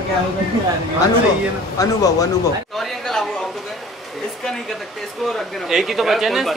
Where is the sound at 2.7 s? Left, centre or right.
Centre.